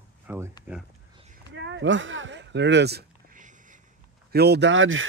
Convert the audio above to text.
Probably, yeah. Well, there it is. The old Dodge.